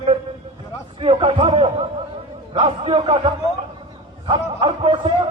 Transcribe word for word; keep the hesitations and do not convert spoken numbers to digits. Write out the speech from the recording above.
রাষ্ট্রীয় কাঠামো, রাষ্ট্রীয় কাঠামো সারা ভারতবর্ষ।